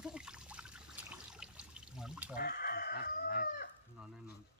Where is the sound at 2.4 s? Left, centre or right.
Left.